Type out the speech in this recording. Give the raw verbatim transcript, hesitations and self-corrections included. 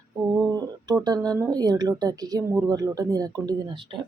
Total ನಾನು ಎರಡು ಲೋಟ ಅಕ್ಕಿಗೆ ಮೂರುವರೆ ಲೋಟ ನೀರು ಹಾಕ್ಕೊಂಡಿದ್ದೀನಿ ಅಷ್ಟೇ.